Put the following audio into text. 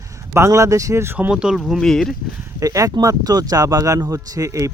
বাংলাদেশের সমতল ভূমির একমাত্র চা বাগান হচ্ছে এই।